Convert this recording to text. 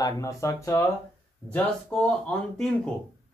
लाग्न सक्छ, जसको अन्तिमको।